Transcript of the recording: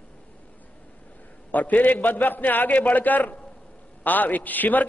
और फिर एक बदबख्त ने आगे बढ़कर आप एक शिमर।